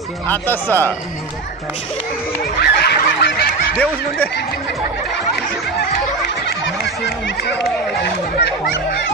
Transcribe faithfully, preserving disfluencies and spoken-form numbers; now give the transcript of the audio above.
आता सा दे उचलून दे.